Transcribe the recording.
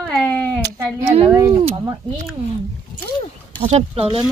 Tay lia lời có một ít. Nó rất lâu lên.